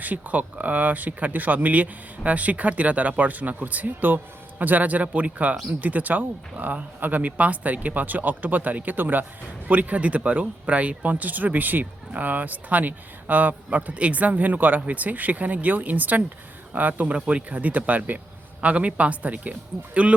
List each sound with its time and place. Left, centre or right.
0.0 s speech: right
17.2 s speech: right